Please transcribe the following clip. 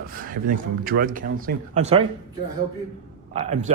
Everything from drug counseling. I'm sorry? Can I help you? I'm